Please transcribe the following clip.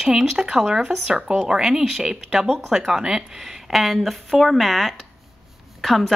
Change the color of a circle or any shape, double click on it, and the format comes